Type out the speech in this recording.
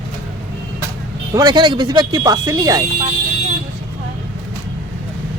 তোমার এখানে বেশিরভাগ কি পার্সেলই যায়? পার্সেল।